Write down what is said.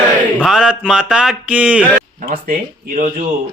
భారత్ మాతా key. నమస్తే. ఈరోజు